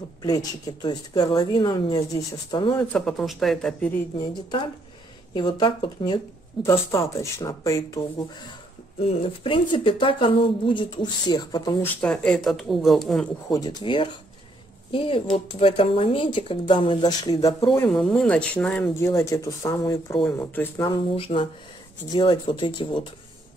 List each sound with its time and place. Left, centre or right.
0.2 s speech: centre
2.9 s speech: centre
5.3 s speech: centre
9.0 s speech: left; by 13.3 s centre
13.5 s speech: centre
17.8 s speech: centre